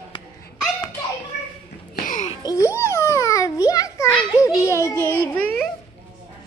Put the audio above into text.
I'm a gamer. Yeah, we are going to be a gamer.